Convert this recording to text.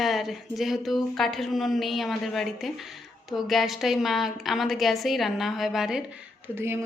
আর যেহেতু কাঠের উনুন নেই আমাদের বাড়িতে, তো গ্যাসটাই আমাদের গ্যাসেই রান্না হয় বাড়ির। তো ধুয়ে।